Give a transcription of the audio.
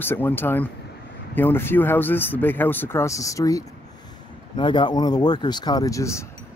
At one time, he owned a few houses, the big house across the street, and I got one of the workers' cottages.